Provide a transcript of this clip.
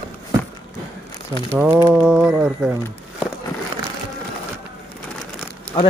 Sensor RPM. Ada.